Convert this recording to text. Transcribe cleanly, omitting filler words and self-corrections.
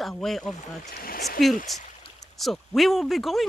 Aware of that spirit. So we will be going.